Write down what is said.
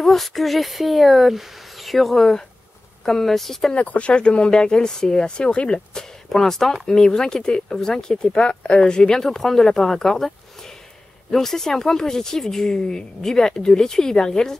Voir ce que j'ai fait comme système d'accrochage de mon Bear Grylls, c'est assez horrible pour l'instant, mais vous inquiétez pas, je vais bientôt prendre de la paracorde. Donc ça c'est un point positif de l'étui du Bear Grylls.